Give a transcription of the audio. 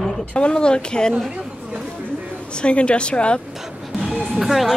I want a little kid so I can dress her up. Currently.